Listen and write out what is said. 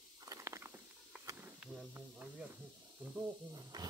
Ngăn hôm a wiat hôm kơndôk.